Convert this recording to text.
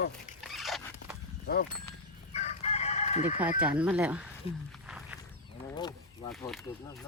เด็กพระอาจารย์มาแล้ว ว่าโทษจุดนั่น